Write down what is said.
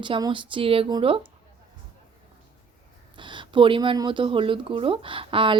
চামচ জিরে গুঁড়ো, পরিমাণ মতো হলুদ গুঁড়ো আর।